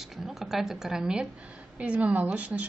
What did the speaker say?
Ну, какая-то карамель, видимо, молочный.